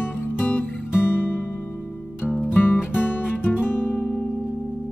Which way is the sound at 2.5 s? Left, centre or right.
Left.